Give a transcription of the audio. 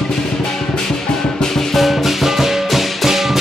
(no speech)